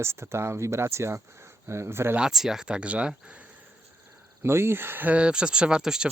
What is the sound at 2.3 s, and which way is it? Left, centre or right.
Speech, centre.